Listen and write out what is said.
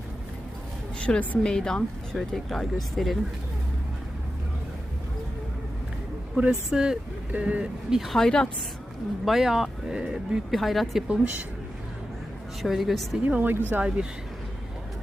Şurası meydan. Şöyle tekrar gösterelim. Burası bir hayrat. Bayağı büyük bir hayrat yapılmış. Şöyle göstereyim ama güzel bir.